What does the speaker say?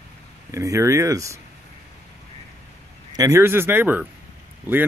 And here he is. And here's his neighbor, Leonardo.